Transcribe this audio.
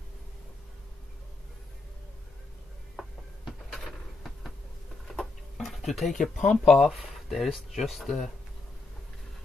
To take a pump off, there is just a